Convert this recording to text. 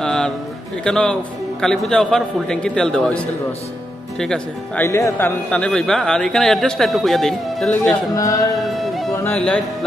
আর এখানে কালী পূজা অফার, ফুল ট্যাঙ্কি তেল দেওয়া হয়েছে। তেল দেওয়া আছে। ঠিক আছে, আইলে তানে পাইবা। আর এখানে অ্যাড্রেসটা একটু কইয়া দিন। এটা লাগি আপনার পুরানা ইলাইট।